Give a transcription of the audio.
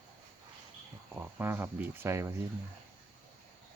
บักกอกมาครับ บีบใส่มาที่นี่